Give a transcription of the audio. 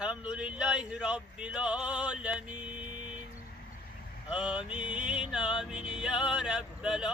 Elhamdülillahi Rabbil alemin. Amin, amin ya Rabbel.